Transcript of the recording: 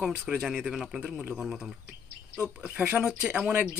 Comments করে জানিয়ে দেবেন আপনাদের মূল্যবান মতামতটি। তো ফ্যাশন হচ্ছে এমন এক